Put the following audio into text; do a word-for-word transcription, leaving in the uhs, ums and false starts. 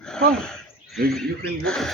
Come. You, you can walk.